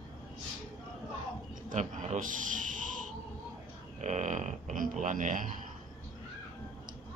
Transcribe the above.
Tetap harus pelan-pelan ya.